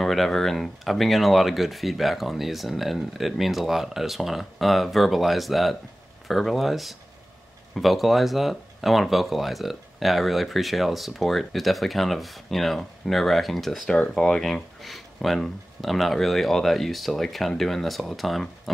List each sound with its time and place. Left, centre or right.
0.0 s speech: centre